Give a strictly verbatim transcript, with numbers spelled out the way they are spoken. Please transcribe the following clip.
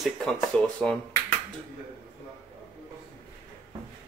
Sick cunt sauce on.